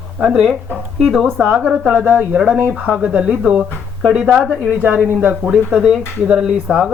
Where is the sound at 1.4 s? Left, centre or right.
Centre.